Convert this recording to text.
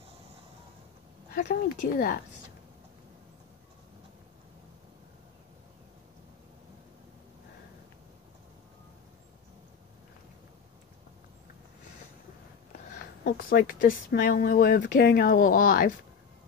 How can we do that? Looks like this is my only way of getting out alive.